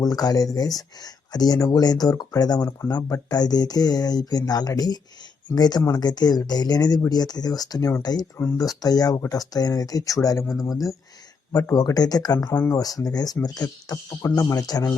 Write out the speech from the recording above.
కాలేదు గైస్. అది ఎనబుల్ అయ్యేంత వరకు పెడదాం అనుకున్నా, బట్ అదైతే అయిపోయింది ఆల్రెడీ. ఇంకైతే మనకైతే డైలీ అనేది వీడియో అయితే వస్తూనే ఉంటాయి. రెండు వస్తాయా ఒకటి వస్తాయా అనేది అయితే చూడాలి ముందు ముందు. బట్ ఒకటైతే కన్ఫామ్గా వస్తుంది గైస్. మీరైతే తప్పకుండా మన ఛానల్.